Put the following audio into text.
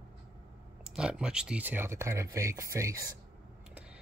Not much detail, the kind of vague face.